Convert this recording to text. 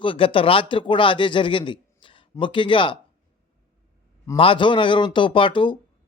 గత రాత్రి కూడా అదే జరిగింది. ముఖ్యంగా మాధవనగరంతో పాటు